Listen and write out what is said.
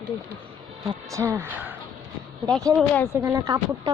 আচ্ছা দেখেন গাইস, এখানে কাপড়টা।